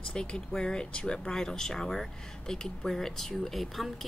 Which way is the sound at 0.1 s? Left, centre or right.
Centre.